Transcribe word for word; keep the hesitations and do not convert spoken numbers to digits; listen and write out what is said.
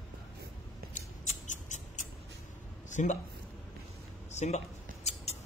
Simba, Simba.